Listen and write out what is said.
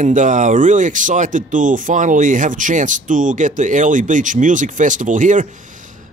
And really excited to finally have a chance to get the Airlie Beach Music Festival here.